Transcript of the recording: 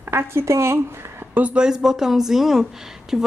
Aqui tem os dois botãozinhos que